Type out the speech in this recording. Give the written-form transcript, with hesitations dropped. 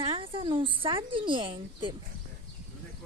Non sa di niente.